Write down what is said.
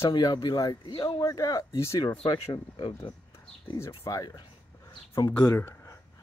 Some of y'all be like, you don't work out. You see the reflection of the, these are fire from Goodr.